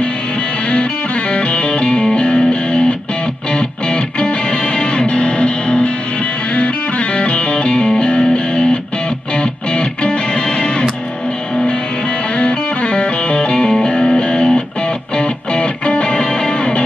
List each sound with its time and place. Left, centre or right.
1.3 s music: left
12.4 s music: left